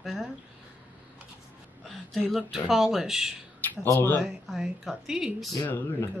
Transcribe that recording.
Bad. They looked fallish. That's why I got these. Yeah, those are nice.